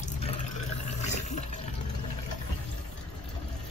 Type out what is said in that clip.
(no speech)